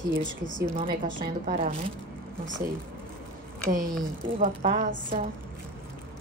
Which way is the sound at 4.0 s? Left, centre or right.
Right.